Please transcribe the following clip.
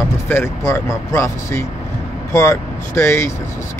Prophetic part, my prophecy part stays. It's a